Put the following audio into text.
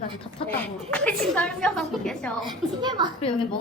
다 탔다고. 지금 설명하고 계셔. 그리고 여기.